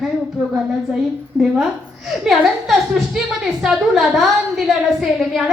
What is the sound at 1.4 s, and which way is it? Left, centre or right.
Speech, right.